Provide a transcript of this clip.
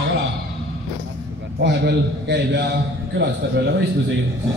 Kala vahepeal käib ja külastab jälle võistlusi.